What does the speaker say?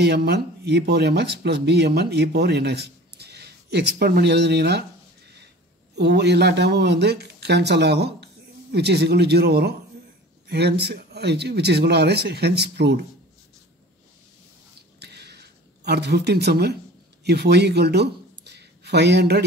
Mn e power mx plus bmn e power nx. Expand பண்ணி எழுதுனீங்கன்னா ஒவ்வொரு எல்லா டேர்மும் வந்து cancel ஆகும், which is equal to 0 வரும். Hence which is equal RS, hence proved. அடுத்து 15 sum. If y equal to 500.